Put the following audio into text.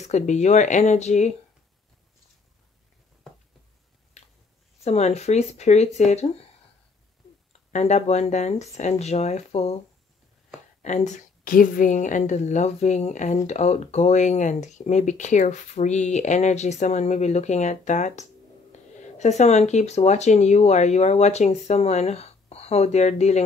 Could be your energy. Someone free-spirited and abundant and joyful and giving and loving and outgoing and maybe carefree energy. Someone may be looking at that. So someone keeps watching you, or you are watching someone, how they're dealing.